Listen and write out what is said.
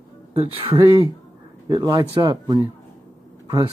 The tree, it lights up when you press.